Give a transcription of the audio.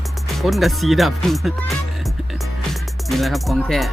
คนกับสีดำ นี่แหละครับของแท้